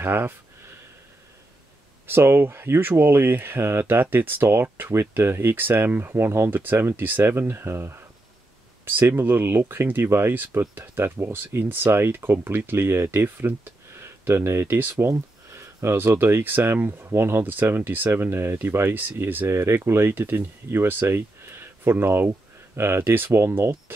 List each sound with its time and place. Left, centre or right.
0.0 s speech: right
2.0 s speech: right